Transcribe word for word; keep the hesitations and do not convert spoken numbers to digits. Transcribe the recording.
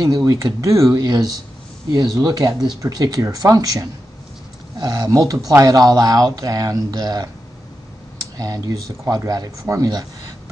Thing that we could do is, is look at this particular function, uh, multiply it all out, and, uh, and use the quadratic formula.